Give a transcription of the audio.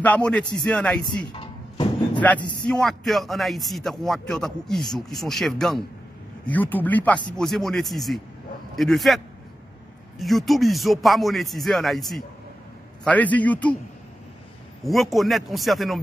Pa monetize an Ayiti. Sètadi si yon aktè an Ayiti, tankou yon aktè tankou Izo, ki son chèf gang, YouTube li pa sipoze monetize. E de fèt, YouTube Izo pa monetize an Ayiti. Sa vle di YouTube rekonèt yon sèten nonb.